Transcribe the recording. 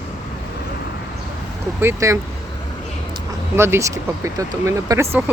Купити водички попити, то в мене пересохло.